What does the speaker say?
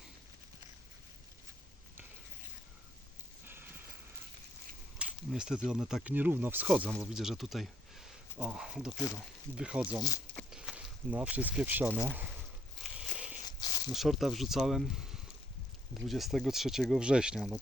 Niestety one tak nierówno wschodzą, bo widzę, że tutaj o, dopiero wychodzą na wszystkie wsiane. No, shorta wrzucałem 23 września. No.